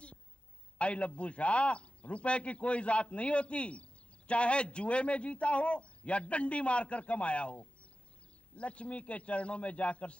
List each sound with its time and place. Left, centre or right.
0.7 s speech: left